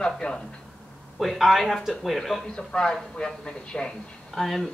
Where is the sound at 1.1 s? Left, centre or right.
Centre.